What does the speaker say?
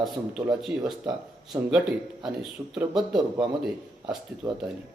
समतोलाची व्यवस्था संघटित आणि सूत्रबद्ध रूपामध्ये अस्तित्वात आली.